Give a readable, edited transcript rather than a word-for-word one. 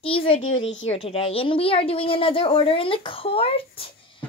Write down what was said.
Diva Duty here today, and we are doing another order in the court.